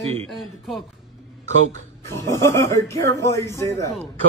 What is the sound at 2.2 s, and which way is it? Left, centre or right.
A man's voice, centre.